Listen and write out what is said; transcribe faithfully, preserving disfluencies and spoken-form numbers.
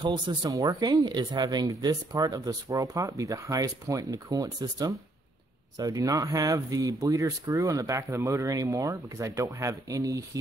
Whole system working is having this part of the swirl pot be the highest point in the coolant system. So I do not have the bleeder screw on the back of the motor anymore because I don't have any heat.